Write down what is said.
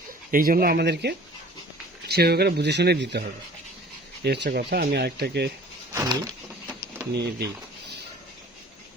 এই জন্য আমাদেরকে সেভাবে করে বুঝে শুনে দিতে হবে। এই হচ্ছে কথা। আমি আরেকটাকে নিয়ে দিই।